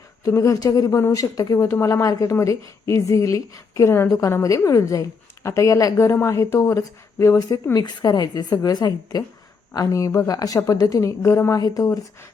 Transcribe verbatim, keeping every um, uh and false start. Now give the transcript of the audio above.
तुम्ही घरच्या घरी बनवू शकता किंवा तुम्हाला मार्केटमध्ये इझिली किराणा दुकानामध्ये मिळून जाईल. आता याला गरम आहे तोवरच व्यवस्थित मिक्स करायचे सगळं साहित्य. आणि बघा, अशा पद्धतीने गरम आहे तोवरच.